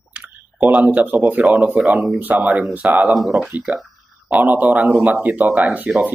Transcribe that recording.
Kala ngucap sapa Fir'aun Musa maring Musa alam nurabbika. Ana ta ora ngrumat kita ka ing sira.